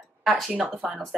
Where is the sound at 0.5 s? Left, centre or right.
Right.